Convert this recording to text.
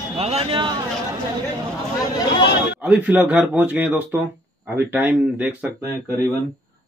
अभी फिलहाल घर पहुंच गए हैं दोस्तों। अभी टाइम देख सकते हैं करीबन।